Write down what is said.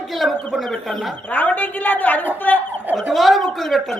కిల్ల ముక్కు పున్న పెట్టన్నా. రావటం అది ఉత్తరే. ప్రతివారు ముక్కులు పెట్టన్నా.